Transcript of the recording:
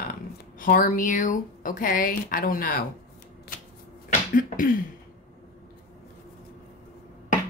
harm you, okay? I don't know.